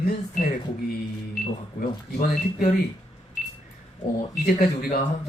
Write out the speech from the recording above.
스타일의 곡인 것 같고요. 이번엔 특별히 이제까지 우리가